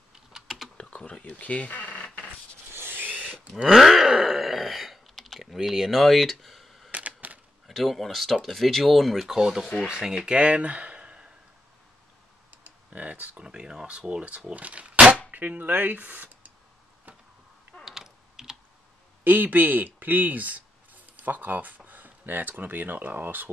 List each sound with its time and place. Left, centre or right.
0.3 s typing: centre
0.7 s computer keyboard: left
1.2 s speech: left
2.7 s rub: right
3.1 s a sound: right
3.6 s groan: centre
6.9 s camera: right
7.6 s speech: centre; by 11.3 s right
12.6 s typing: right
13.4 s speech: centre; by 16.5 s right
17.8 s typing: centre
19.2 s speech: right